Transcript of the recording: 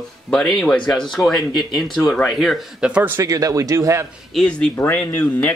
But anyways, guys, let's go ahead and get into it right here. The first figure that we do have is the brand new